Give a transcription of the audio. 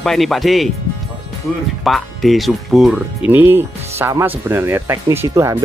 Apa ini Pak D? Pak Subur. Pak D Subur. Ini sama sebenarnya, teknis itu hampir.